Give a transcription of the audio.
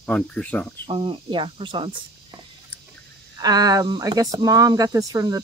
On croissants. Yeah, croissants. I guess Mom got this from the